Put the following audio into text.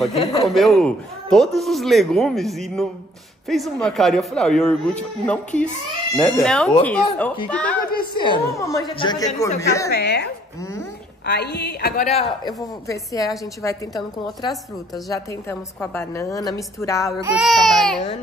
Quem comeu todos os legumes e não fez uma carinha, eu falei, ah, o iogurte não quis, né, Bé? Não quis. O que que tá acontecendo? Mamãe já tá fazendo seu café. Aí, agora eu vou ver se a gente vai tentando com outras frutas. Já tentamos com a banana, misturar o iogurte com a banana.